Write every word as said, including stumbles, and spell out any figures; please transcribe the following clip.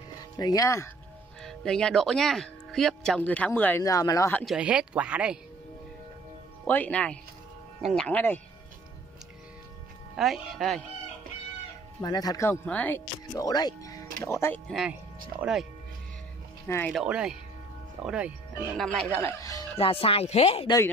Đây nhá. Đây nhá, đỗ nhá. Khiếp, trồng từ tháng mười đến giờ mà nó vẫn chưa hết quả đây. Ôi này, nhăng nhẳng ở đây. Đấy, đây. Mà nó thật không? Đấy, đỗ đây, đỗ đấy, này, đỗ đây. Này, đỗ đây. Đỗ đây. Năm nay sao lại ra sai thế đây.